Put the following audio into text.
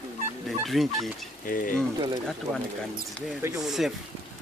They drink it. That one can be very safe.